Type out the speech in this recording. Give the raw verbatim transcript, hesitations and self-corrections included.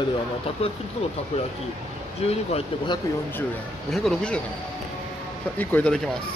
あのたこ焼きとたこ焼きじゅうにこ入ってごひゃくよんじゅうえん、ごひゃくろくじゅうえんかな。さあ、いっこいただきます。